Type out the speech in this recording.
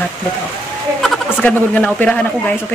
Bitaw. Sagad magud nga naoperahan ako, guys.